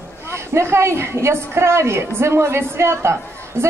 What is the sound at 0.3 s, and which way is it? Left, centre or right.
A woman's voice, right.